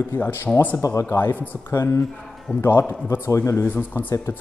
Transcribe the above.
Als Chance begreifen zu können, um dort überzeugende Lösungskonzepte zu